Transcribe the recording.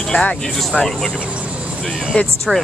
Bag. You just want to look at the It's true.